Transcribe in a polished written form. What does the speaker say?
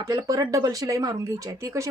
आपल्याला परत डबल शिलाई मारून घ्यायची आहे. ती कशी?